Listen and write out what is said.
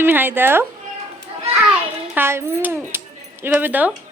তুমি হাই দাও, হাই, এভাবে দাও।